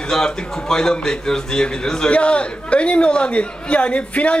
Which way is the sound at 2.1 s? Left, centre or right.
Left.